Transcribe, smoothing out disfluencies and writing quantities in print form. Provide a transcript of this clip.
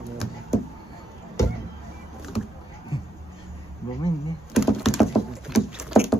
ごめんね。